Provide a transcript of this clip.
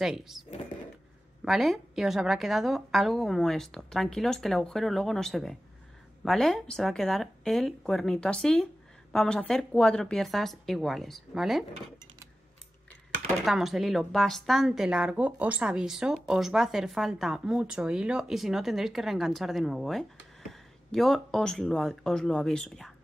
6, ¿vale? Y os habrá quedado algo como esto. Tranquilos que el agujero luego no se ve, ¿vale? Se va a quedar el cuernito así. Vamos a hacer 4 piezas iguales, ¿vale? Cortamos el hilo bastante largo, os aviso, os va a hacer falta mucho hilo y si no tendréis que reenganchar de nuevo, ¿eh? Yo os lo aviso ya.